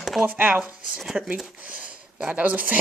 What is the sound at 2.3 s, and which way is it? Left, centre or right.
Speech, right.